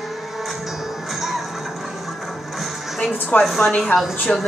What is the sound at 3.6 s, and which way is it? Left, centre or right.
Speech, left.